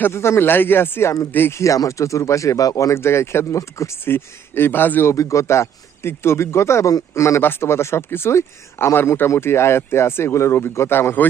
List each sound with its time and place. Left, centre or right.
0.0 s speech: left
1.5 s speech: left
2.9 s speech: left
4.0 s speech: left
5.0 s speech: left
7.4 s speech: left